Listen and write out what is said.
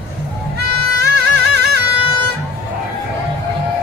(no speech)